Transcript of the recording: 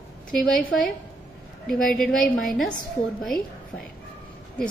3 by 5 divided by minus 4 by 5. This.